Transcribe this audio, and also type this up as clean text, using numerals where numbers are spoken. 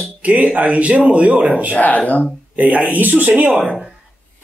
Que a Guillermo de Orange. Claro. Y su señora.